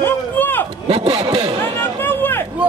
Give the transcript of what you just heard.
Mo ko atɛ.